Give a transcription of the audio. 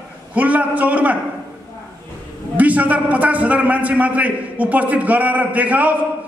खुल्ला चौरमा 20,000 50,000 मान्छे मात्रै उपस्थित गराएर देखाओस्।